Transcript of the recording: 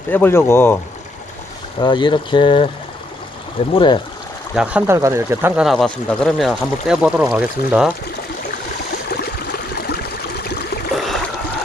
빼보려고 이렇게 물에 약 한 달간 이렇게 담가 놔 봤습니다. 그러면 한번 빼보도록 하겠습니다.